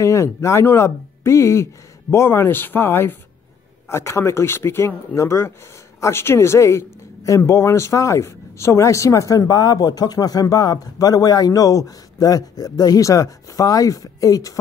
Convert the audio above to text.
Now I know that B, boron is 5, atomically speaking, number. Oxygen is 8, and boron is 5. So when I see my friend Bob or talk to my friend Bob, right away I know that he's a 5, 8,